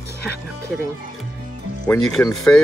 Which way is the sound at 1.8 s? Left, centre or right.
Centre.